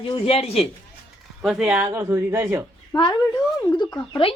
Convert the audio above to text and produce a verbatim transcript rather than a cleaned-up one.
જેવું હેડ છે, પછી આગળ ચોરી કરશો. મારું બેટું, મેં કીધું ગભરાઈ.